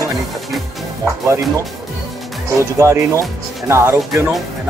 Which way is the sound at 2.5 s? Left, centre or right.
Right.